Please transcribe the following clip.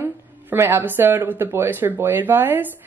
For my episode with the boys for Boy Advice.